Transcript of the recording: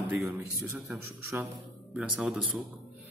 Görmek istiyorsak tabii şu an biraz hava da soğuk.